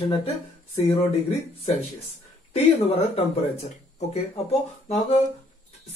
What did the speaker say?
At 0 degree Celsius. T എന്ന് പറയുന്നത് temperature. Okay, അപ്പോ നമുക്ക്